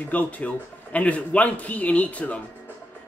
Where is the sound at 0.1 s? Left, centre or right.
Centre.